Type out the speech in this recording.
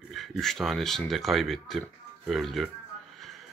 3 tanesini de kaybettim. Öldü.